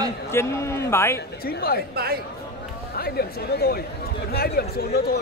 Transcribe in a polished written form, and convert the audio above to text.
9-7. 9-7. Hai điểm số nữa thôi. Còn hai điểm số nữa thôi.